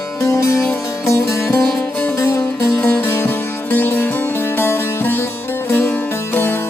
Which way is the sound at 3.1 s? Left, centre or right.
Left.